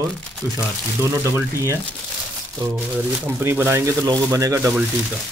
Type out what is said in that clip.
और तुषार की, दोनों डबल टी हैं। तो अगर ये कंपनी बनाएंगे तो लोगो बनेगा डबल टी का।